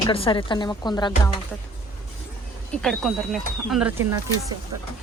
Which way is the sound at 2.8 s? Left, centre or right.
Centre.